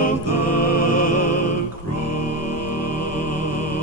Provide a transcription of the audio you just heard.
The cross.